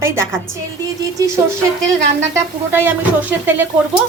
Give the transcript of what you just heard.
দেখাচ্ছি। তেল দিয়ে দিয়েছি সর্ষের তেল। রান্নাটা পুরোটাই আমি সর্ষের তেলে করব।